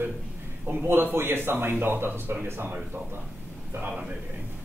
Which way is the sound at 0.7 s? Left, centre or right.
Right.